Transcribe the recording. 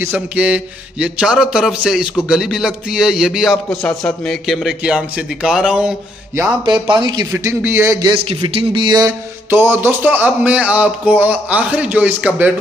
किस्म के ये चारों तरफ से इसको गली भी लगती है। ये भी आपको साथ साथ मैं कैमरे की आंख से दिखा रहा हूँ। यहाँ पे पानी की फिटिंग भी है, गैस की फिटिंग भी है। तो दोस्तों अब मैं आपको आखिरी जो इसका बेडरूम।